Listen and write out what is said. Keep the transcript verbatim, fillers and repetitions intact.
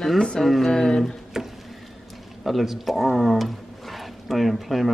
Looks so good. That looks bomb. Not even playing.